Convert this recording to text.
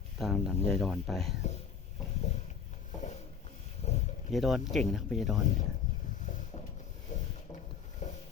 ตามหลังยายดอนไป ยายดอนเก่งนะครับยายดอนเนี่ย